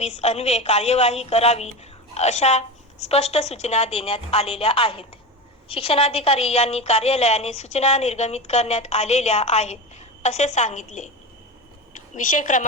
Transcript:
अन्वये कार्यवाही करावी अशा स्पष्ट सूचना देण्यात आलेल्या आहेत. शिक्षणाधिकारी यांनी कार्यालयाने सूचना निर्गमित करण्यात आलेल्या आहेत असे सांगितले. विषय क्रमांक.